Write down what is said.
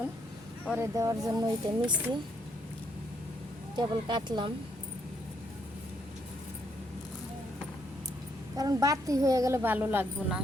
পরে দেওয়ার জন্য এটা নিচ্ছি, কেবল কাটলাম, কারণ বাতি হয়ে গেলে ভালো লাগবে না।